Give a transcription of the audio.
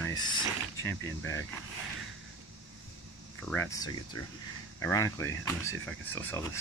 Nice Champion bag for rats to get through. Ironically, I'm gonna see if I can still sell this.